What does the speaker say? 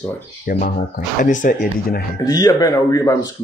Yɛma ho kwan. Ɛne sɛ yɛde gyina ha. Nti yie bɛn na wowie Bible school?